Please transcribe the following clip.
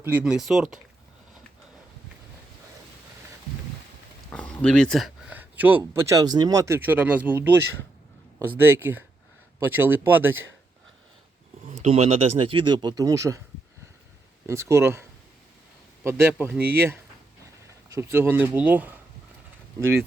Плідний сорт. Дивіться, що почав знімати, вчора у нас був дощ, ось деякі почали падати. Думаю, треба зняти відео, тому що він скоро паде, погніє, щоб цього не було. Дивіться.